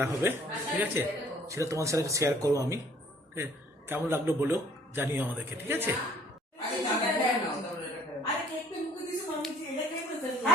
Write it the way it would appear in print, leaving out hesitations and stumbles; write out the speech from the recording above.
হবে, ঠিক আছে? সেটা তোমার সাথে শেয়ার করবো আমি, ঠিক আছে? কেমন লাগলো বলো, জানিও আমাদেরকে, ঠিক আছে? আরে কেকটা মুখে দিয়েছো, আমি এটা খেয়ে।